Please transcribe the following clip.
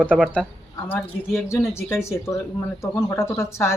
কথাবার্তা? আমার দিদি একজনে জিকাইছে তোর, মানে তখন হঠাৎ হঠাৎ চা।